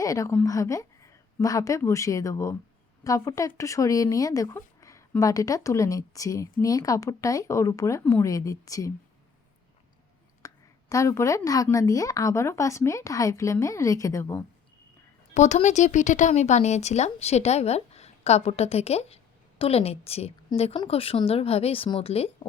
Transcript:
এরকমভাবে ভাপে বসিয়ে দেবো। কাপড়টা একটু সরিয়ে নিয়ে দেখুন বাটিটা তুলে নিচ্ছি, নিয়ে কাপড়টাই ওর উপরে মুড়িয়ে দিচ্ছি। তার উপরে ঢাকনা দিয়ে আবারও 5 মিনিট হাই ফ্লেমে রেখে দেব। প্রথমে যে পিঠেটা আমি বানিয়েছিলাম সেটা এবার কাপড়টা থেকে তুলে নিচ্ছি। দেখুন খুব সুন্দরভাবে স্মুথলি।